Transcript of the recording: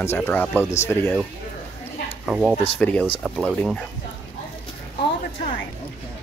After I upload this video, or while this video is uploading. All the time.